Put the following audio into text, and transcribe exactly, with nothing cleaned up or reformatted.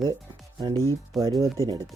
അതുകൊണ്ട് ഈ പരുവത്തിനെടുത്ത്.